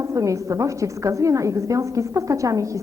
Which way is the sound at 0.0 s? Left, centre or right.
Right.